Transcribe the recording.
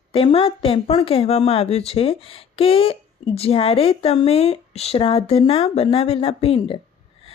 તેમાં તેમ પણ કહેવામાં આવ્યું છે કે જ્યારે તમે શ્રાદ્ધના બનાવેલા પિંડ.